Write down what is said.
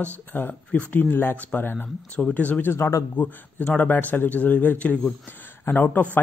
15 lakhs per annum. So which is not a good, is not a bad salary, which is very actually good. And out of